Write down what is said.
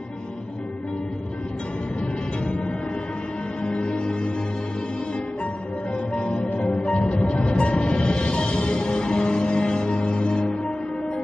(no speech)